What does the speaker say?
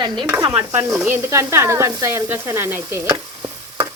అండి టమాటా పండ్లని, ఎందుకంటే అడుగు అంటుతాయి అనుకోసాను అయితే.